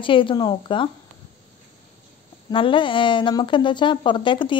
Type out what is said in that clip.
ചെയ്ത് നോക്കുക. നല്ല നമുക്ക് എന്താ വെച്ചാൽ പുറത്തേക്ക്.